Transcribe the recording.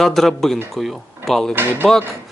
За драбинкою паливний бак.